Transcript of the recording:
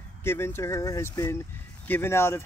Given to her has been given out of